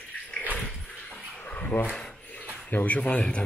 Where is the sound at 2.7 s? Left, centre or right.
Left.